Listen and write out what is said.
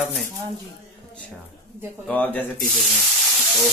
आपने? हाँ जी। अच्छा, देखो तो आप जैसे पीसेस में।